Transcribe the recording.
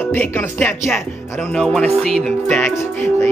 Pic on a Snapchat. I don't know, wanna see them facts.